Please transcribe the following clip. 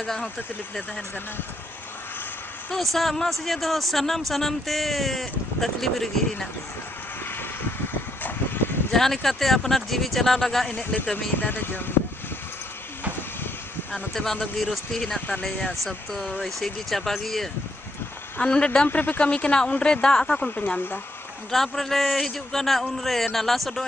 ᱞᱟᱜᱟᱜ ᱦᱚᱸ ᱛᱟᱠᱞᱤᱯ ᱞᱮ ᱛᱟᱦᱮᱱ ᱠᱟᱱᱟ। ᱛᱚ ᱢᱟᱥ ᱫᱚ ᱥᱟᱱᱟᱢ ᱥᱟᱱᱟᱢ ᱛᱮ ᱛᱟᱠᱞᱤᱯ ᱨᱮᱜᱮ ᱦᱮᱱᱟᱜ ᱞᱮᱭᱟ। ᱡᱟᱦᱟᱸ ᱞᱮᱠᱟᱛᱮ ᱟᱯᱱᱟᱨ ᱡᱤᱣᱤ ᱪᱟᱞᱟᱣ ᱞᱟᱜᱟᱜ ᱤᱱᱟᱹᱜ ᱞᱮ ᱠᱟᱹᱢᱤᱭᱮᱫᱟ ᱞᱮ ᱡᱚᱢ ᱮᱫᱟ। ᱟᱨ ᱱᱚᱛᱮ ᱵᱟᱝ ᱫᱚ ᱜᱤᱨᱚᱥᱛᱤ ᱦᱮᱱᱟᱜ ᱛᱟᱞᱮᱭᱟ, ᱥᱚᱵ ᱛᱚ ᱮᱭᱥᱮ ᱜᱮ ᱪᱟᱵᱟ ᱜᱮᱭᱟ। ᱟᱨ ᱱᱚᱰᱮ ᱰᱟᱢᱯ ᱨᱮᱯᱮ ᱠᱟᱹᱢᱤ ᱠᱟᱱᱟ, ᱩᱱᱨᱮ ᱫᱟᱜ ᱚᱠᱟ ᱠᱷᱚᱱ ᱯᱮ ᱧᱟᱢ ᱮᱫᱟ? ᱰᱟᱢᱯ ᱨᱮᱞᱮ ᱦᱤᱡᱩᱜ ᱠᱟᱱᱟ, ᱩᱱᱨᱮ ᱱᱟᱞᱟ ᱥᱚᱰᱚᱜ।